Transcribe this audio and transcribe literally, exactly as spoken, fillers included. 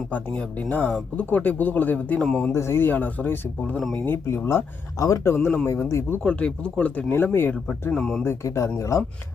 பார்த்தீங்க அப்படின்னா புதுக்கோட்டை புதுக்குளத்தை பற்றி நம்ம வந்து செய்தியாளர் சுரேஷ் இப்பொழுது நம்ம இணைப்பில் உள்ளார். அவர்கிட்ட வந்து நம்ம வந்து புதுக்கோட்டை புதுக்கோளத்தின் நிலைமையை பற்றி நம்ம வந்து கேட்டு அறிஞ்சிக்கலாம்.